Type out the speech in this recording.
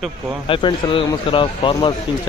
Hi friends, ಎಲ್ಲರಿಗೂ ನಮಸ್ಕಾರ. Farmers king.